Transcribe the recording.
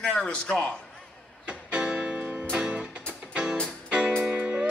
Is gone.